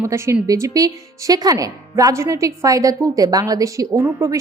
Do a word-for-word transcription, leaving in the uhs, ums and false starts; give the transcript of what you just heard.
ক্ষমতাসীন বিজেপি সেখানে রাজনৈতিক ফায়দা তুলতে বাংলাদেশি অনুপ্রবেশ।